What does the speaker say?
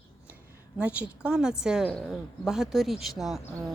Значить, кана — це багаторічна.